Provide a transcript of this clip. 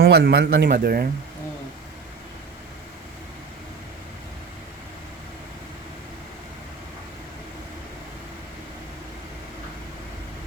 1 month na ni Mother.